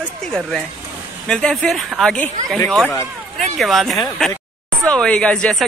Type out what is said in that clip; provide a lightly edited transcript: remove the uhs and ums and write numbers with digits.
मस्ती कर रहे हैं। मिलते हैं फिर आगे कहीं और ब्रेक के बाद। सो वही गाइस, जैसा।